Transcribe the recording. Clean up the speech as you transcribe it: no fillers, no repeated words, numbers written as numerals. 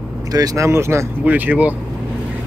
То есть нам нужно будет его